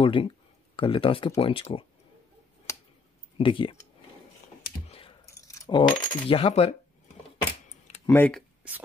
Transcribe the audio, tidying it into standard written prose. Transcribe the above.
Soldering कर लेता हूँ इसके पॉइंट्स को, देखिए। और यहाँ पर मैं एक